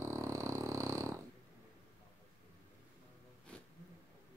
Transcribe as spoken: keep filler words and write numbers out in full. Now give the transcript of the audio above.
(no speech)